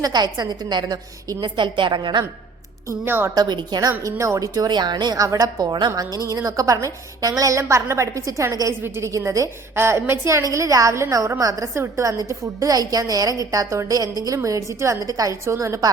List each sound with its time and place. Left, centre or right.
0.0 s a woman's voice: right
2.9 s a woman's voice: right
3.3 s a woman's voice: right
4.0 s a woman's voice: right
4.7 s a woman's voice: right
5.2 s a woman's voice: right
6.4 s a woman's voice: right
7.7 s a woman's voice: right
9.7 s a woman's voice: right
11.7 s a woman's voice: right
14.3 s a woman's voice: right